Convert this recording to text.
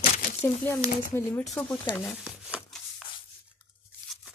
Simply हमने इसमें limits को पुट करना है।